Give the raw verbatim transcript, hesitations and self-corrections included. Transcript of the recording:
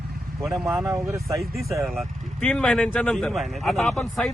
थोड्या माना वगैरे साईज दिसायला लागते. तीन महिन्यांच्या नंतर. तीन महिन्याच्या. आता आपण साईज.